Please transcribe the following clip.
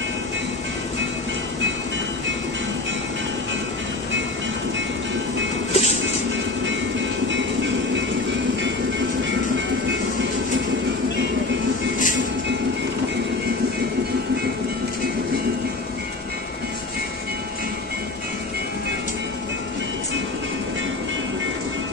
(no speech)